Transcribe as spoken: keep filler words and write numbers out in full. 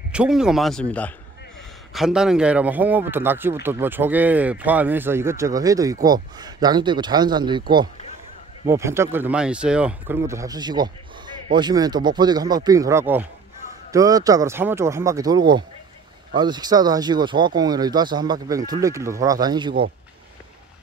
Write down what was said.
종류가 많습니다. 간다는 게 아니라 뭐 홍어부터 낙지부터 뭐 조개 포함해서 이것저것 회도 있고 양식도 있고 자연산도 있고 뭐 반찬거리도 많이 있어요. 그런 것도 잡수시고 오시면 또 목포대교 한 바퀴 빙 돌았고 저쪽으로 삼호 쪽으로 한 바퀴 돌고 아주 식사도 하시고 조각공원으로 와서 한 바퀴 빙 둘레길도 돌아다니시고.